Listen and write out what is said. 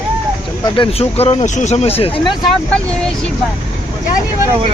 ચંપાબેન, શું કરો ને શું સમસ્યા છે? અમે શાકભાજી વેચી ભાઈ. 40 વર્ષ.